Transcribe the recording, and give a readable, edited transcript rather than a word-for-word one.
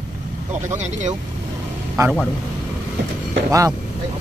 Có một cây số ngàn chứ nhiều. À đúng rồi, đúng rồi. Phải không?